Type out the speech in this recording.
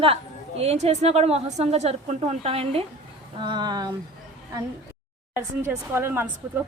ఏం చేసినా కూడా మహోత్సవంగా జరుపుకుంటూ ఉంటామండి. దర్శనం చేసుకోవాలని మనస్ఫూర్తిగా.